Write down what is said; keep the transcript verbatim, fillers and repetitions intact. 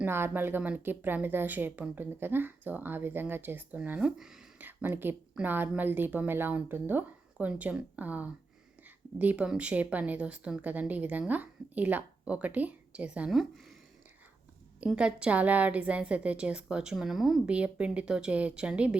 నార్మల్గా మనకి ప్రమిద షేప్ ఉంటుంది కదా, సో ఆ విధంగా చేస్తున్నాను. మనకి నార్మల్ దీపం ఎలా ఉంటుందో కొంచెం దీపం షేప్ అనేది వస్తుంది కదండి, ఈ విధంగా ఇలా ఒకటి చేశాను. ఇంకా చాలా డిజైన్స్ అయితే చేసుకోవచ్చు మనము. బియ్య పిండితో చేయొచ్చండి.